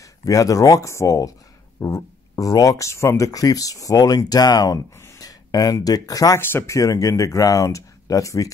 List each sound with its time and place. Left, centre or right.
0.0 s speech: left
1.8 s a sound: left
2.4 s speech: left
2.9 s speech: left
3.3 s speech: left
4.3 s speech: left